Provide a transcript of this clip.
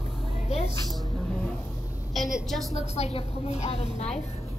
This, and it just looks like you're pulling out a knife.